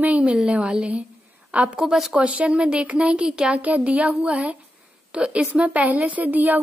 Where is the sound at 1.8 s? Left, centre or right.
Centre.